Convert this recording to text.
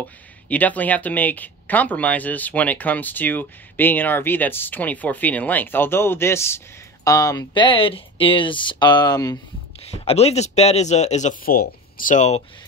You definitely have to make compromises when it comes to being an RV that's 24 feet in length. Although this bed is, I believe this bed is a full. So